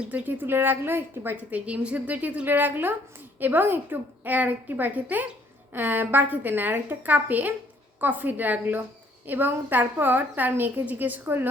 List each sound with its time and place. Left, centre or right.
0.0 s a woman's voice: right